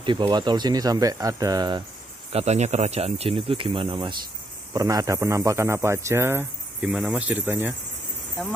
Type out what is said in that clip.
Di bawah tol sini sampai ada katanya kerajaan jin itu gimana, Mas? Pernah ada penampakan apa aja? Gimana, Mas, ceritanya?